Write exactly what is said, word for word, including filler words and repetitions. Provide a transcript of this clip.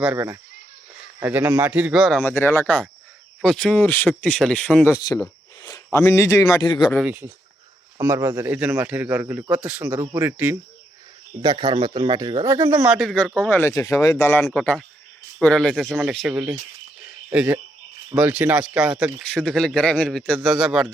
পারবে না। এই জন্য মাটির ঘর আমাদের এলাকা প্রচুর শক্তিশালী, সুন্দর ছিল। আমি নিজেই মাটির ঘর রেখি আমার বাজারে। এই জন্য মাটির ঘরগুলি কত সুন্দর, উপরে টিন, দেখার মতন মাটির ঘর। এখন তো মাটির ঘর কমে লেছে, সবাই দালান কোটা করে লেতেছে, মানে সেগুলি। এই যে বলছি না, আজকে হয়তো শুধু খালি গ্রামের ভিতর যাবার।